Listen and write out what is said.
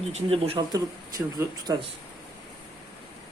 İçinde boşaltır, içinde tutarız.